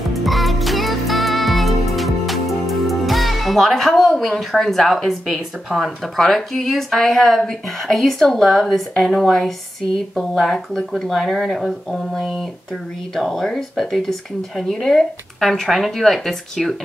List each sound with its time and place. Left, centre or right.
0.1 s music: centre
4.1 s speech: centre
6.1 s speech: centre